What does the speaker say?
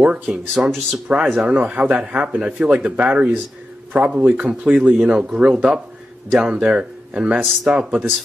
Working. So I'm just surprised. I don't know how that happened. I feel like the battery is probably completely, you know, grilled up down there and messed up, but this